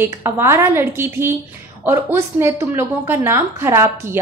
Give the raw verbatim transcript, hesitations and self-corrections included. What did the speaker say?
एक आवारा लड़की थी और उसने तुम लोगों का नाम खराब किया।